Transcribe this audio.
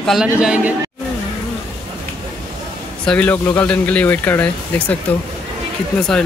कल्याणी जाएंगे। सभी लोग लोकल ट्रेन के लिए वेट कर रहे हैं, देख सकते हो कितने सारे।